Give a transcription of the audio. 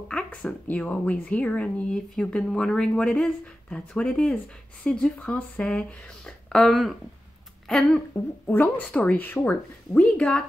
Accent you always hear, and if you've been wondering what it is, that's what it is. C'est du français. And long story short, we got